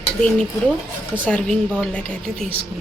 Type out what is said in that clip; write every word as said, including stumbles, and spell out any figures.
దీన్ని ఇప్పుడు ఒక సర్వింగ్ బౌల్లోకి అయితే తీసుకుందాం.